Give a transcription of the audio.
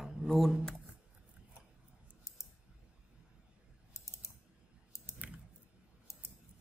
Null.